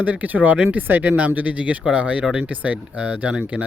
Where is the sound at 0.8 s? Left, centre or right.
Right.